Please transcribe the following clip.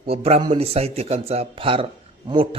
व ब्राह्मणी साहित्यिकांचा फार मोठा.